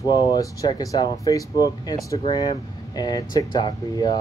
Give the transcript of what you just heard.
Well as check us out on Facebook, Instagram, and TikTok. We